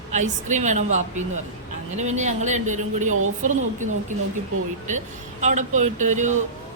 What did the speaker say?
Ice cream വേണം വാപ്പി എന്ന് പറഞ്ഞു. അങ്ങനെ പിന്നെ ഞങ്ങൾ രണ്ടുപേരും കൂടി ഓഫർ നോക്കി നോക്കി നോക്കി പോയിട്ട് അവിടെ പോയിട്ടൊരു